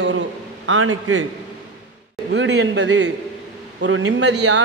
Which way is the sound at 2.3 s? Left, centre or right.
Right.